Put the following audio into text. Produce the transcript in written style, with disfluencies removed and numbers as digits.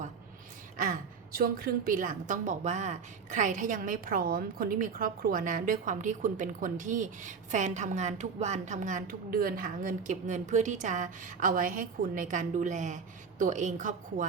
อ่ะช่วงครึ่งปีหลังต้องบอกว่า ใครถ้ายังไม่พร้อมคนที่มีครอบครัวนะ ด้วยความที่คุณเป็นคนที่แฟนทำงานทุกวันทำงานทุกเดือนหาเงินเก็บเงินเพื่อที่จะเอาไว้ให้คุณในการดูแลตัวเองครอบครัว